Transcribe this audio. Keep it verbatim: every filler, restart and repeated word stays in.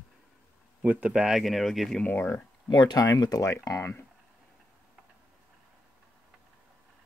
with the bag, and it'll give you more, more time with the light on.